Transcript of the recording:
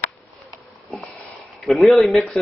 And really mix